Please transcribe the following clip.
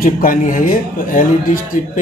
चिपकानी है ये, तो LED strip पे।